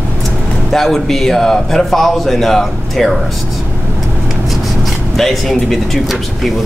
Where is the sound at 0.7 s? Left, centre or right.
Centre.